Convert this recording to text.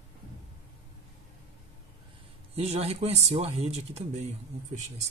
E já reconheceu a rede aqui também. Ó. Vamos fechar isso.